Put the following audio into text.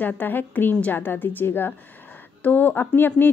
जाता है, क्रीम ज़्यादा दीजिएगा। तो अपनी अपनी।